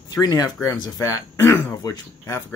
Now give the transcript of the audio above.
3.5 grams of fat, of which half a